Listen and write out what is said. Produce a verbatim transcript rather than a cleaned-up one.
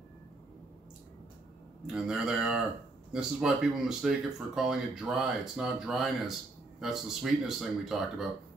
And there they are. This is why people mistake it for calling it dry. It's not dryness. That's the sweetness thing we talked about.